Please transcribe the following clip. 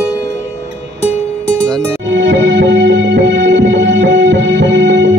धन्यवाद।